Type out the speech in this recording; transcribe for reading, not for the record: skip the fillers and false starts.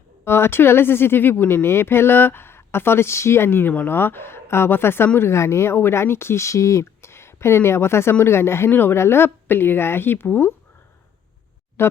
အထံၣ်ဝဲဒၣ်လၢ CCTV ပူၤန့ၣ်န့ၣ် ဖဲလၢအသီ 10 အနံၤန့ၣ်မ့ၢ်နီၤ ပှၤသးစၢ်မုၣ်တဂၤန့ၣ် အိၣ်ဝဲဒၣ်အနံၣ် 20 ဖဲန့ၣ်န့ၣ် ပှၤသးစၢ်မုၣ်တဂၤန့ၣ် အဟဲနုာ်လီၤဝဲဒၣ်လၢပလံးတဂၤအဟံၣ်ပူၤ ဒီး